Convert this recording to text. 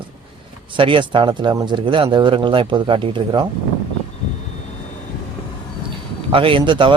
சரியாக ஸ்தானத்தில் அமைஞ்சிருக்குது. அந்த விவரங்கள் தான் இப்போது காட்டிகிட்டு இருக்கிறோம். ஆக எந்த தவறு.